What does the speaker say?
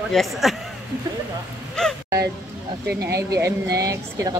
Yes. After ni Ivy, I'm next. Kita.